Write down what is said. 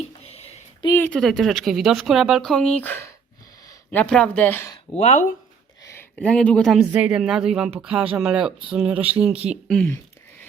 I tutaj troszeczkę widoczku na balkonik. Naprawdę wow. Za niedługo tam zejdę na dół i wam pokażę, ale są roślinki.